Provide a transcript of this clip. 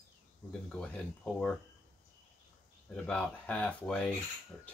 We're going to go ahead and pour at about halfway or